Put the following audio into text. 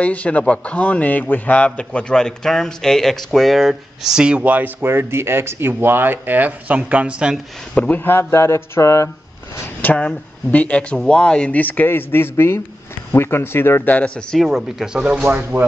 Of a conic, we have the quadratic terms, ax squared, cy squared, dx, ey, f, some constant, but we have that extra term bxy. In this case, this b, we consider that as a zero because otherwise, well,